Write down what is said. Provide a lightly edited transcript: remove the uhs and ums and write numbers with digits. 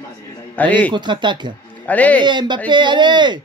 Allez, contre-attaque. Allez, Mbappé, allez.